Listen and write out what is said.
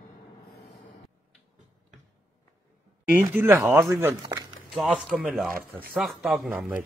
Ինտիլը հազիվ էլ ծածկում էլ է արդեն, սաղ տակն է մեր։